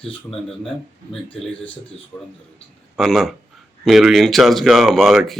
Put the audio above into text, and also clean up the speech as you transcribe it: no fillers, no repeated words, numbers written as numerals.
తీసుకునే నిర్ణయం మీకు తెలియజేసి తీసుకోవడం జరుగుతుంది. అన్న, మీరు ఇన్ఛార్జ్గా బాగా.